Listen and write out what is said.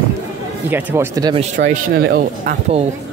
You get to watch the demonstration, a little Apple.